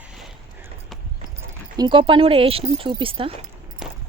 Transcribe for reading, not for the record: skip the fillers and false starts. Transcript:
ఇంకో పని కూడా వేసినాం, చూపిస్తా.